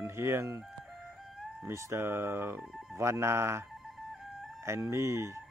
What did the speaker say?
Hieng, Mr. Vanna, and me.